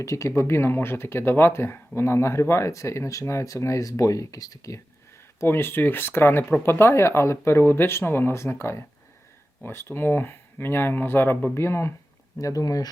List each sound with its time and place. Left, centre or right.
0.0 s speech: left
5.4 s speech: left
12.4 s speech: left